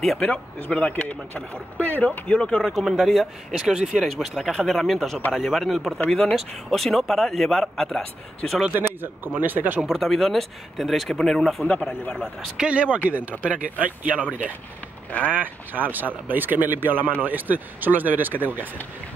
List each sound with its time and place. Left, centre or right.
0.2 s speech: left
2.7 s speech: centre
3.6 s speech: centre
3.9 s speech: centre
8.7 s speech: right
9.8 s speech: centre
11.6 s speech: left
12.5 s speech: right
15.0 s speech: left
15.3 s speech: right